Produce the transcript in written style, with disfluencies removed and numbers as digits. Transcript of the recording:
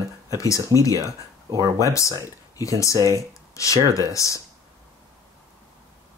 A piece of media or a website. You can say, share this.